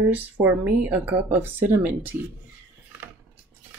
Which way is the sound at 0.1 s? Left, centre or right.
Right.